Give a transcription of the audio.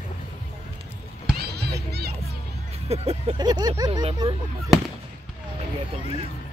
Remember? And we had to leave.